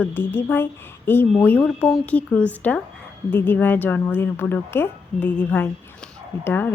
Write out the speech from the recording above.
দিদিভাই এই ময়ূরপঙ্খী ক্রুজটা দিদিভাইয়ের জন্মদিন উপলক্ষে দিদিভাই এটা।